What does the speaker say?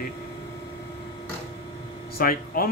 Side on.